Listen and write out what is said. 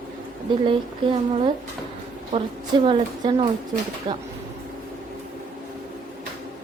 അതിലേക്ക് നമ്മൾ കുറച്ച് വെളിച്ചെണ്ണ ഒഴിച്ച് കൊടുക്കാം.